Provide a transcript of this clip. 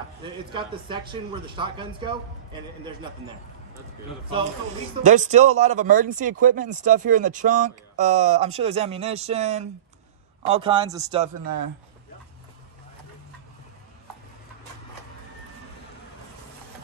It's got the section where the shotguns go, and there's nothing there. That's good. So at least There's still a lot of emergency equipment and stuff here in the trunk. I'm sure there's ammunition, all kinds of stuff in there.